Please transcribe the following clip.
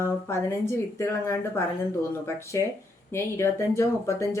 15 വിത്തുകളെങ്ങാണ്ട് പറഞ്ഞെന്ന് തോന്നുന്നു. പക്ഷേ ഞാൻ 25ഓ 35ഓ.